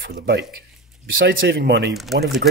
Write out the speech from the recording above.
For the bike. Besides saving money, one of the great